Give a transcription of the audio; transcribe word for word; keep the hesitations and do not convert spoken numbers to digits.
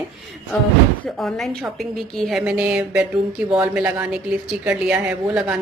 कुछ online shopping भी की है मैंने, बेडरूम की वॉल में लगाने के लिए स्टिकर लिया है, वो लगाने।